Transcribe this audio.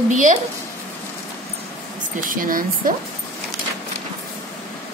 Bear. Question answer.